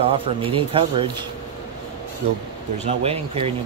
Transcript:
Offer immediate coverage. There's no waiting period.